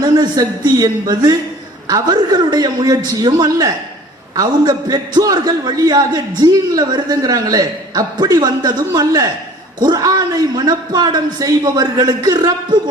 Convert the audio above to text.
மனன சக்தி என்பது அவர்களுடைய முயற்சியும் அல்ல, அவங்க பெற்றோர்கள் வழியாக ஜீன்ல வருதுங்கிறாங்களே அப்படி வந்ததும் அல்ல. குர்ஆனை மனப்பாடம் செய்பவர்களுக்கு ரப்பு.